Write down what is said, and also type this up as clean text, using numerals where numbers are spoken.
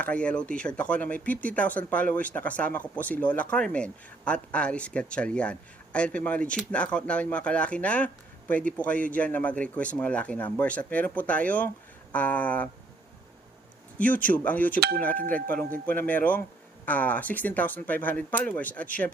Naka-yellow t-shirt ako na may 50,000 followers na kasama ko po si Lola Carmen at Aris Gatchalian. Ayan po yung mga legit na account namin, mga kalaki, na pwede po kayo dyan na mag-request mga lucky numbers. At meron po tayong YouTube. Ang YouTube po natin, Red Parunquin po, na merong 16,500 followers. At syempre,